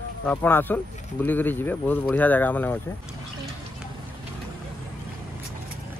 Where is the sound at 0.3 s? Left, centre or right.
Centre.